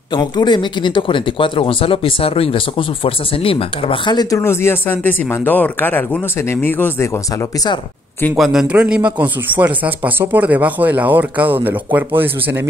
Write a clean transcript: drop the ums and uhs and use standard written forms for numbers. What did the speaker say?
En octubre de 1544, Gonzalo Pizarro ingresó con sus fuerzas en Lima. Carvajal entró unos días antes y mandó a ahorcar a algunos enemigos de Gonzalo Pizarro, quien cuando entró en Lima con sus fuerzas pasó por debajo de la horca donde los cuerpos de sus enemigos.